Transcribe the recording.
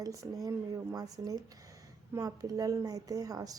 నేను మీ ఉమా సునీల్. మా పిల్లల్ని అయితే.